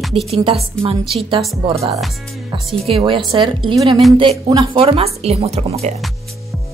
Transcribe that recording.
Distintas manchitas bordadas. Así que voy a hacer libremente unas formas y les muestro cómo queda.